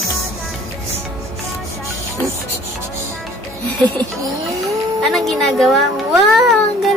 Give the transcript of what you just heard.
Anong ginagawa mo? Wow! Ang galing!